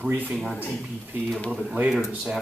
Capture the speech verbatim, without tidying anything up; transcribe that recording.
Briefing on T P P a little bit later this afternoon.